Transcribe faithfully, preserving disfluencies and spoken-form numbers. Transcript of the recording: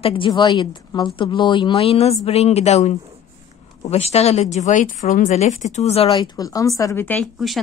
Divide, multiply, minus, bring down، وبشتغل ال divide from the left to the right، وال answer بتاعي question.